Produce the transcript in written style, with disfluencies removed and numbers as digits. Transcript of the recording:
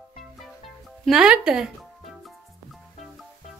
Nerede?